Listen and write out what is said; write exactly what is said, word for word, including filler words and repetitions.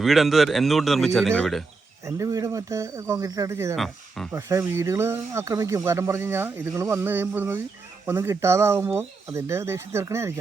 വീട് എന്ത് തര- എന്തുകൊണ്ട് നിർമ്മിച്ചാ നിങ്ങൾ വീട്? എന്റെ വീട് മറ്റേ കോൺക്രീറ്റായിട്ട് ചെയ്തതാണ്. പക്ഷേ വീടുകൾ ആക്രമിക്കും. കാരണം പറഞ്ഞു കഴിഞ്ഞാൽ ഇതുങ്ങൾ വന്നു കഴിയുമ്പോൾ ഇതുങ്ങൾക്ക് ഒന്നും കിട്ടാതാകുമ്പോൾ അതിന്റെ ദേഷ്യം തീർക്കണേ.